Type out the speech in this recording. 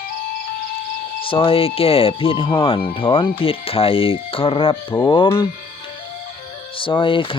ซ่อยแก้พิษฮ้อนถอนพิษไข้ครับผม ซ่อย